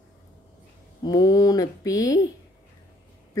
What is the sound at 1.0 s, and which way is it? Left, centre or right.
Speech, centre.